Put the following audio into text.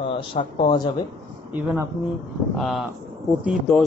শাক পাওয়া যাবে। ইভেন আপনি প্রতি 10